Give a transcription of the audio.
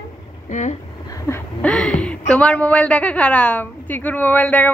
তোমার মোবাইল দেখা খারাপ, চিকুর মোবাইল দেখা।